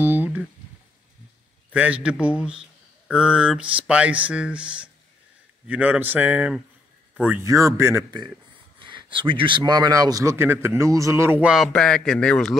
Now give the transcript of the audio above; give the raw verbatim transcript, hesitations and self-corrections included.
Vegetables, herbs, spices, you know what I'm saying? For your benefit. Sweet Juicy Mama and I was looking at the news a little while back, and they was